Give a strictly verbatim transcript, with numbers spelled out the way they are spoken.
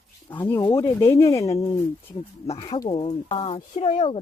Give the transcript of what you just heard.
아니, 올해 내년에는 지금 막 하고. 아, 싫어요.